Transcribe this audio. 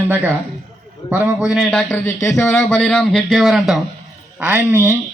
ఇందాక పరమ పూజనీయ doctor G Keshavarao Baliram Hedgewar అంటాం. ఆయన్ని.